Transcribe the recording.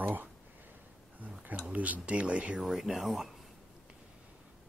We're kind of losing daylight here right now.